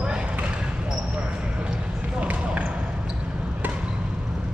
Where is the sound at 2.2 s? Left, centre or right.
Right.